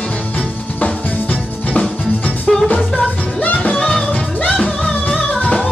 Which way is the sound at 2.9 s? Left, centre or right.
Left.